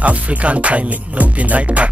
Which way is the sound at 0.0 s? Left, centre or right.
Right.